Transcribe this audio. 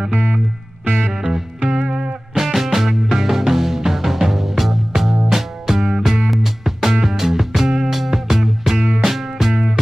(no speech)